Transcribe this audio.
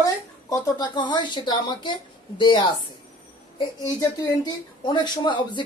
কত টাকা হয় সেটা আমাকে দেয়া আছে। এই জাতীয় এন্ট্রি অনেক সময় অবজেক্ট।